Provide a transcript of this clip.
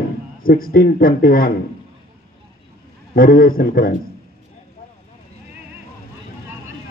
16-21 Murugesan friends.